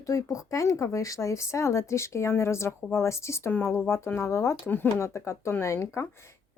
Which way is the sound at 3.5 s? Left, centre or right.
Left.